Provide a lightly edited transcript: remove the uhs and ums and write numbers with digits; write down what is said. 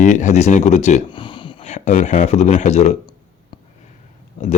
ഈ ഹദീസിനെക്കുറിച്ച് അൽ ഹാഫിദ് ബിൻ ഹജർ.